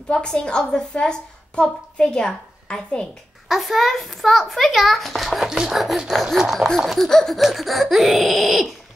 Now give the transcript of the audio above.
Unboxing of the first pop figure, I think. A first pop figure.